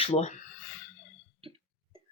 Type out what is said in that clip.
Пішло.